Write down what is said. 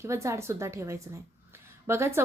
किंवा जाडसुद्धा ठेवायचं नाही. बघा.